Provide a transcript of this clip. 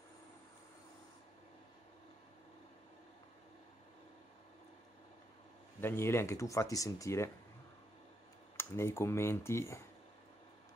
Daniele, anche tu fatti sentire nei commenti.